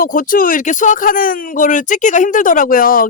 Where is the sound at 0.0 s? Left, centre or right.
Left.